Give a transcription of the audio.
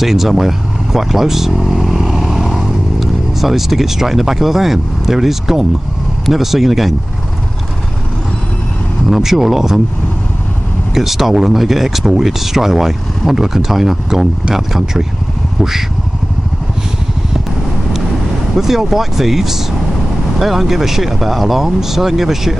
Sitting somewhere quite close. So they stick it straight in the back of a van. There it is, gone. Never seen again. And I'm sure a lot of them get stolen, they get exported straight away onto a container, gone out of the country. Whoosh. With the old bike thieves, they don't give a shit about alarms, they don't give a shit.